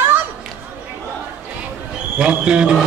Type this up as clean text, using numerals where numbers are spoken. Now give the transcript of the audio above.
Waktu.